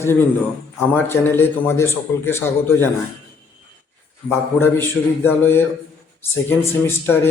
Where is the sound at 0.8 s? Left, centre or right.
Centre.